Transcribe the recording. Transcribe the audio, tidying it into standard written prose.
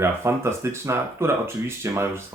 Gra fantastyczna, która oczywiście ma już